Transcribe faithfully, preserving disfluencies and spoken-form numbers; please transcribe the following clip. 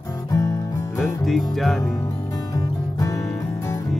Lentik jari.